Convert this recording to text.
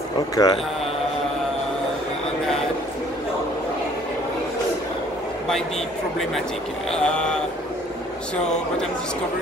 Okay. That might be problematic. But I'm discovering.